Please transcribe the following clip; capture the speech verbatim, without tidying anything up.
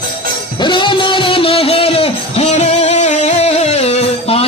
Rama Rama Hare Hare.